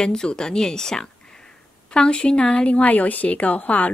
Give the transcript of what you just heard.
先祖的念想。方勋呢，另外有写一个画。